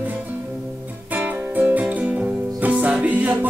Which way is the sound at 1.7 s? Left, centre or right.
Right.